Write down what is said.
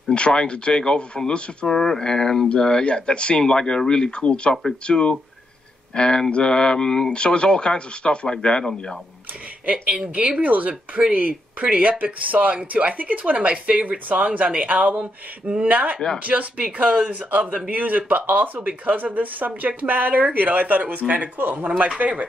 And trying to take over from Lucifer. And yeah, that seemed like a really cool topic too. And so it's all kinds of stuff like that on the album. And Gabriel is a pretty, pretty epic song, too. I think it's one of my favorite songs on the album, not just because of the music, but also because of this subject matter. You know, I thought it was kind of cool. One of my favorites.